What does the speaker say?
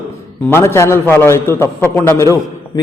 మన channel follow అవుతూ తప్పకుండా మీరు.